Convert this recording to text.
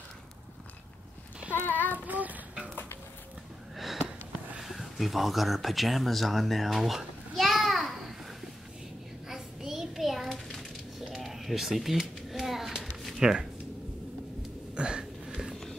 We've all got our pajamas on now. Yeah. I'm sleepy out here. You're sleepy? Yeah. Here.